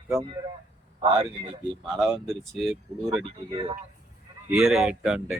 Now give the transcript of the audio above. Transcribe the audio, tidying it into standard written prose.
வணக்கம். பாருங்க, இன்னைக்கு மழை வந்துருச்சு, குளிர் அடிக்குது. கீரை எட்டாண்டு.